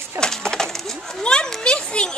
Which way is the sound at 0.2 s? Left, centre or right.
Centre.